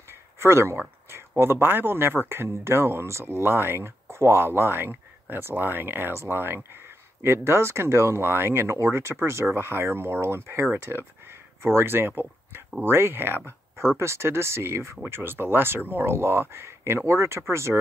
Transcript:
Furthermore, while the Bible never condones lying qua lying, that's lying as lying, it does condone lying in order to preserve a higher moral imperative. For example, Rahab purposed to deceive, which was the lesser moral law, in order to preserve